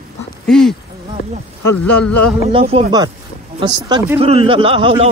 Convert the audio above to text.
আল্লাহ আল্লাহ আল্লাহু আকবার, আস্তাগফিরুল্লাহ, লা হাওলা।